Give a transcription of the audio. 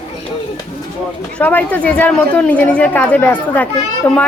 সবাই তো যে যার মতো নিজে নিজের কাজে ব্যস্ত থাকে। তো মা।